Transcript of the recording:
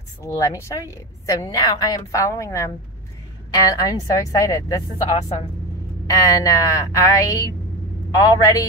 Let me show you. So now I am following them and I'm so excited. This is awesome. And I already